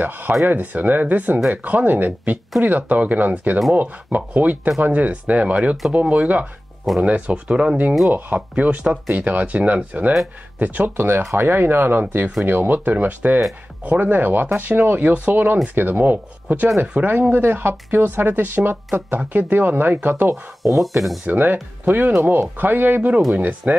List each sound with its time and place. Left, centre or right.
0.5 s speech: right
9.1 s speech: right
11.0 s speech: right
21.3 s speech: right